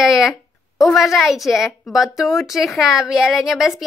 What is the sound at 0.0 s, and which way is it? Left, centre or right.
A woman's voice, centre.